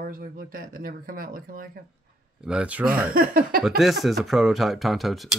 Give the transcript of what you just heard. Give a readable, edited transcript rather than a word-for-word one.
We've looked at that never come out looking like it. That's right. But this is a prototype Tonto.